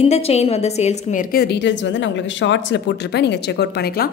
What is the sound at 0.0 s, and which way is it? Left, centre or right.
A woman's voice, left.